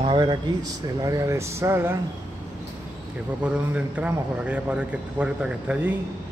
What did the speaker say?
Vamos a ver aquí el área de sala, que fue por donde entramos, por aquella puerta que está allí.